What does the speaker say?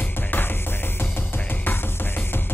(no speech)